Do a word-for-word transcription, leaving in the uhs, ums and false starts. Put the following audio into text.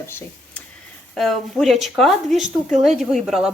Бурячка дві штуки ледь вибрала.